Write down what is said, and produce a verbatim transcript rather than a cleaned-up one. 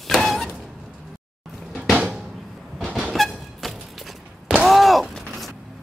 Oh!